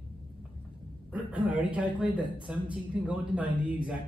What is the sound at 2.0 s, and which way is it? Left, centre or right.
Speech, centre.